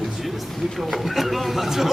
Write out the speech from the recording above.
Есть никого.